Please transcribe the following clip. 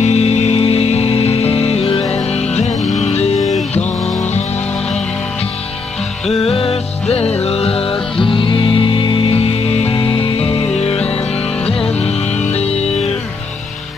And then they're gone. First they'll appear and then they're